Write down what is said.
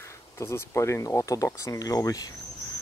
Das ist bei den Orthodoxen, glaube ich,